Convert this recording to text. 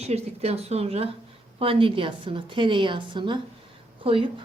Pişirdikten sonra vanilyasını, tereyağısını koyup.